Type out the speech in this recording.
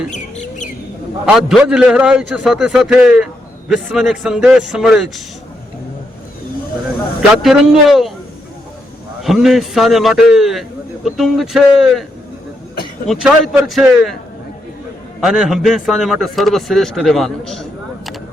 આ ધ્વજ લહેરાય છે, સાથે સાથે વિશ્વને એક સંદેશ મળે છે કે આ તિરંગો હંમેશાને માટે ઉત્તુંગ છે, ઊંચાઈ પર છે અને હંમેશાને માટે સર્વશ્રેષ્ઠ રહેવાનો છે.